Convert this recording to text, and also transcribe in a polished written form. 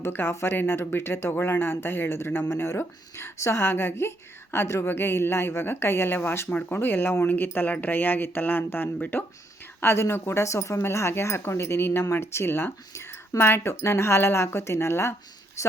ಹಬ್ಬಕ್ಕೆ ಆಫರ್ ಏನಾದ್ರು ಬಿಟ್ಟರೆ ತೊಗೊಳ್ಳೋಣ ಅಂತ ಹೇಳಿದ್ರು ನಮ್ಮನೆಯವರು. ಸೊ ಹಾಗಾಗಿ ಅದ್ರ ಬಗ್ಗೆ ಇಲ್ಲ, ಇವಾಗ ಕೈಯಲ್ಲೇ ವಾಶ್ ಮಾಡಿಕೊಂಡು ಎಲ್ಲ ಒಣಗಿತ್ತಲ್ಲ, ಡ್ರೈ ಆಗಿತ್ತಲ್ಲ ಅಂತ ಅಂದ್ಬಿಟ್ಟು ಅದನ್ನು ಕೂಡ ಸೋಫಾ ಮೇಲೆ ಹಾಗೆ ಹಾಕ್ಕೊಂಡಿದ್ದೀನಿ, ಇನ್ನೂ ಮಡಚಿಲ್ಲ. ಮ್ಯಾಟು ನಾನು ಹಾಲಲ್ಲಿ ಹಾಕೋತೀನಲ್ಲ, ಸೊ.